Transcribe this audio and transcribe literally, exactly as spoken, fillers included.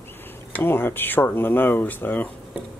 I'm gonna have to shorten the nose though.